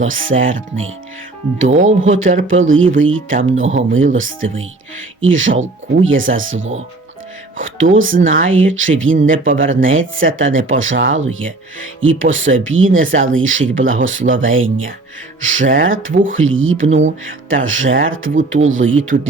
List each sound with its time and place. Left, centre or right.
0.0 s speech: right
15.6 s speech: right
15.9 s speech: right
19.1 s speech: right